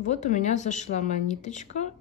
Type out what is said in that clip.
Вот у меня зашла моя ниточка.